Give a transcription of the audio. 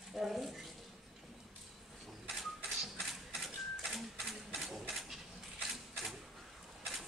Really?